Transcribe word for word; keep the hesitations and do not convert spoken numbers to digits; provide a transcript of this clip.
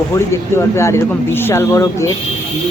প্রহরী দেখতে পারবে। আর এরকম বিশাল বড় গেট।